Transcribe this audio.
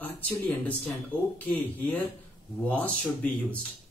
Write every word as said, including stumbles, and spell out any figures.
Actually understand, okay, here was should be used.